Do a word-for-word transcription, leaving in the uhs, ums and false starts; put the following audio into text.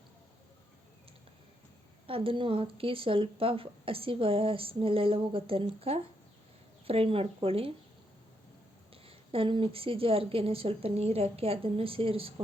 ಅದನ್ನು ಹಾಕಿ ಸ್ವಲ್ಪ ಹಸಿ ಸ್ಮೆಲ್ಲೆಲ್ಲ ಹೋಗೋ ತನಕ ಫ್ರೈ ಮಾಡ್ಕೊಳ್ಳಿ. ನಾನು ಮಿಕ್ಸಿ ಜಾರ್ಗೆ ಸ್ವಲ್ಪ ನೀರು ಹಾಕಿ ಅದನ್ನು ಸೇರಿಸ್ಕೊಂಡು.